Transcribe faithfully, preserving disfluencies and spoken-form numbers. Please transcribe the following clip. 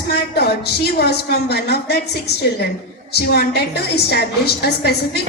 Smart thought she was from one of that six children. She wanted to establish a specific.